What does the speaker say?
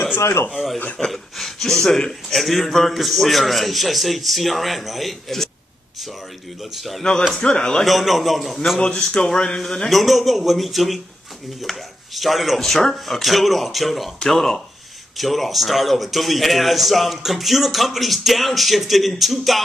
Title. All right. Just say Steve Burke of CRN. Should I say CRN, right? Sorry, dude. Let's start. No, that's good. I like that. No. And then we'll just go right into the next one. No. Let me go back. Start it over. Sure. Okay. Kill it all. Kill it all. Kill it all. Kill it all. Start over. Delete. And as computer companies downshifted in 2000.